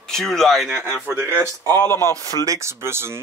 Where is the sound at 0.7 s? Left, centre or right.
Right.